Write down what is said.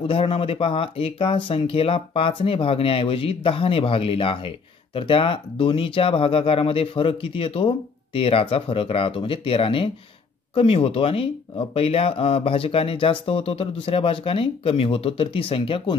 उदाहरणामध्ये पहा, एका संख्येला 5ने भागण्याऐवजी 10ने भागलेला आहे, तर त्या दोन्हीच्या भागाकारामध्ये फरक किती येतो? 13चा फरक राहतो, म्हणजे 13ने कमी होतो आणि पहिल्या भाजकाने जास्त होतो तर दुसऱ्या भाजकाने कमी होतो. तर ती संख्या कोणती?